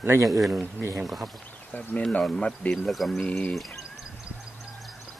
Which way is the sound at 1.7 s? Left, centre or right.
Left.